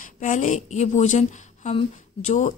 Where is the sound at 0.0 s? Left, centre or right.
Left.